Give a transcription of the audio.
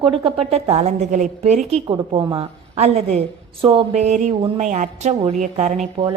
கொடுக்கப்பட்ட தாலந்துகளை பெருக்கி கொடுப்போமா, அல்லது சோம்பேறி உண்மை அற்ற ஊழியக்காரனைப் போல?